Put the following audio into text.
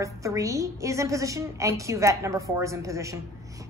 3 is in position and cuvette number 4 is in position.